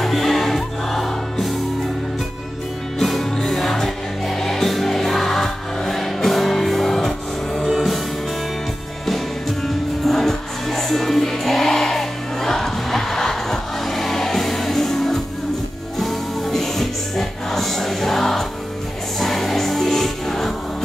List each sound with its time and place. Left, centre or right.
0.0 s music: centre
3.0 s music: centre
7.6 s music: centre
9.0 s music: centre